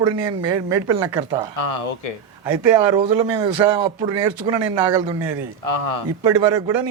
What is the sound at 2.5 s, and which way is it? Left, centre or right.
Speech, right.